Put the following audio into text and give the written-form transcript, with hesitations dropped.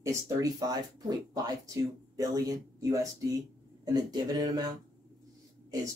is 35.52 billion USD, and the dividend amount is